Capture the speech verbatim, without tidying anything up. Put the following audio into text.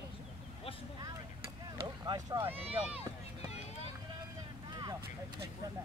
Oh, nice try. Here you go. Here you go. Hey, take a step back.